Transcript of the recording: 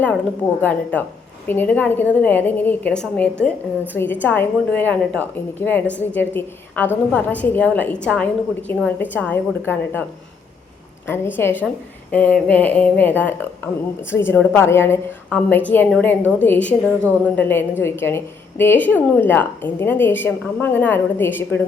അവിടെ നിന്ന് പോകാണ് കേട്ടോ. പിന്നീട് കാണിക്കുന്നത് വേദ ഇങ്ങനെ ഇരിക്കുന്ന സമയത്ത് ശ്രീജ ചായ കൊണ്ടുവരാണ് കേട്ടോ. എനിക്ക് വേണ്ട ശ്രീജ, അതൊന്നും പറഞ്ഞാൽ ശരിയാവില്ല, ഈ ചായ ഒന്ന് കുടിക്കുന്നു പറഞ്ഞിട്ട് ചായ കൊടുക്കാണ് കേട്ടോ. അതിനുശേഷം വേദ ശ്രീജനോട് പറയാണ്, അമ്മയ്ക്ക് എന്നോട് എന്തോ ദേഷ്യം ഉണ്ടെന്ന് തോന്നുന്നുണ്ടല്ലേ എന്ന് ചോദിക്കുകയാണ്. ദേഷ്യമൊന്നുമില്ല, എന്തിനാ ദേഷ്യം, അമ്മ അങ്ങനെ ആരോടും ദേഷ്യപ്പെടുന്നു.